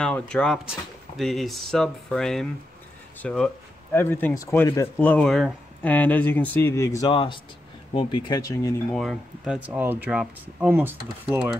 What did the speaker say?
Now dropped the subframe, so everything's quite a bit lower, and as you can see, the exhaust won't be catching anymore. That's all dropped almost to the floor.